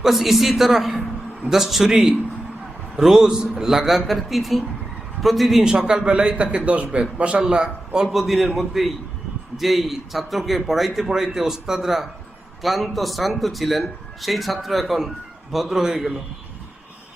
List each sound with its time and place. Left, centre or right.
0.0 s a man's voice: centre
5.6 s a man's voice: centre
8.1 s a man's voice: centre